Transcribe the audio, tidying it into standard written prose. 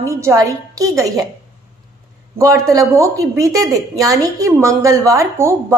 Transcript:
जारी की गई है। गौरतलब हो कि बीते दिन यानी कि मंगलवार को।